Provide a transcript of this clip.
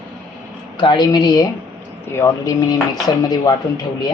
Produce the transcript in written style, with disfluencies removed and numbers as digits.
काळी मिरी आहे, ती ऑलरेडी मी मिक्सरमध्ये वाटून ठेवली आहे.